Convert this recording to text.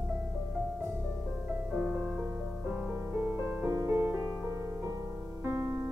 (no speech)